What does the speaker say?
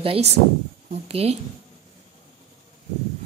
Guys. Okay.